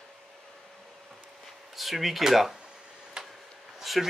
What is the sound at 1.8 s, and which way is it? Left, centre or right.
Speech, centre.